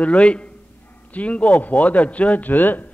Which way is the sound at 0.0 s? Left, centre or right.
Centre.